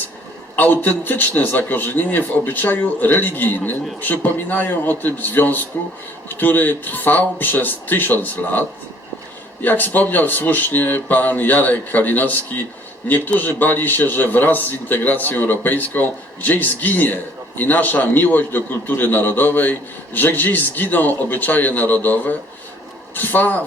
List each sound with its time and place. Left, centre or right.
0.5 s a man's voice: left